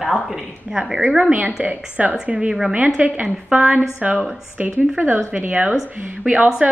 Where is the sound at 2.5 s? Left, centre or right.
Centre.